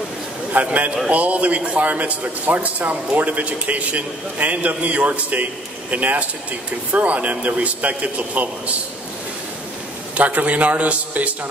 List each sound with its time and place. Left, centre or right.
0.5 s a man's voice: right
10.1 s a man's voice: right